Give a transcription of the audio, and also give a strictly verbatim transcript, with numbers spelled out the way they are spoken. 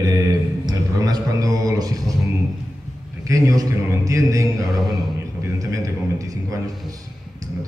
Eh, el problema es cuando los hijos son pequeños, que no lo entienden. Ahora, bueno, mi hijo evidentemente con veinticinco años, pues no.